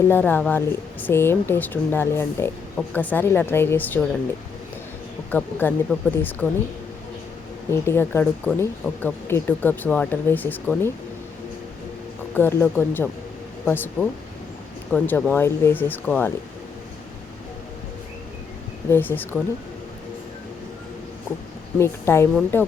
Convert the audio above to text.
ఇలా రావాలి, same taste ఉండాలి అంటే ఒక్కసారి ఇలా ట్రై చేసి చూడండి. ఒక కప్పు కందిపప్పు తీసుకొని నీట్గా కడుక్కొని ఒక కప్కి 2 కప్స్ వాటర్ వేసేసుకొని కుక్కర్లో కొంచెం పసుపు, కొంచెం ఆయిల్ వేసేసుకోవాలి. వేసేసుకొని మీకు టైం ఉంటే.